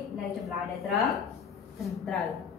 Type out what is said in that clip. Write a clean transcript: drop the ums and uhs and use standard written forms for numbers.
នៅចម្លើយដែលត្រឹមត្រូវ។